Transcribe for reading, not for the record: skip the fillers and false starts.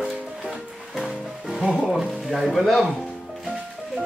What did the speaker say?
โอ้โหใหญ่เบ้อเริ่ม